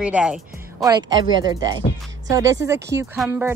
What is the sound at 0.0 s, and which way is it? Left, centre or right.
Speech, centre.